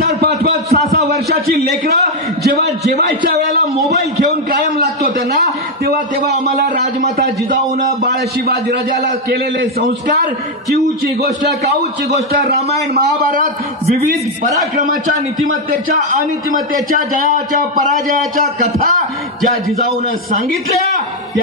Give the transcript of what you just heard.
4, 5, 5, 6, 6 वर्षाची लेकरं जेव्हा जेवायच्या वेळेला मोबाईल घेऊन कायम लागतो त्यांना, तेव्हा तेव्हा आम्हाला राजमाता जिजाऊन बाळ शिवाजीराजाला केलेले संस्कार, चिऊची गोष्ट, काऊची गोष्ट, रामायण, महाभारत, विविध पराक्रमाच्या, नीतिमत्तेच्या, अनितिमत्तेच्या, जयाच्या, पराजयाच्या कथा ज्या जिजाऊन सांगितल्या.